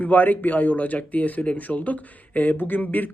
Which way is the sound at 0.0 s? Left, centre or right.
Left.